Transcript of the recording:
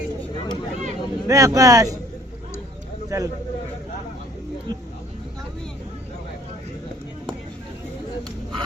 रे आकाश, चल.